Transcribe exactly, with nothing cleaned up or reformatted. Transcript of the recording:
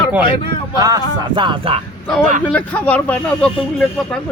করে। আচ্ছা, যা যা। তা ওইগুলো খাবার পায় না, যতগুলো কথা।